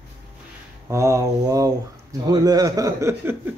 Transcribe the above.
Wow. Mula.